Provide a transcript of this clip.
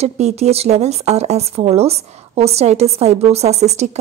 PTH levels are as follows: osteitis fibrosa cystica.